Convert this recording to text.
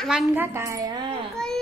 వంగకాయ.